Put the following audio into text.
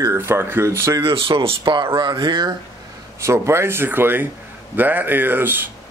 Here, if I could see this little spot right here. So basically, that is